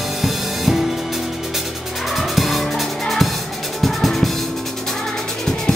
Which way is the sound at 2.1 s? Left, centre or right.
Centre.